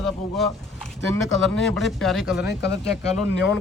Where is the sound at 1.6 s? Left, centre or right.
Centre.